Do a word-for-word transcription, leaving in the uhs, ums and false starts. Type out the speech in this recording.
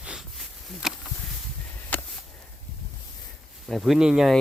ไม้พื้นใหญ่ๆ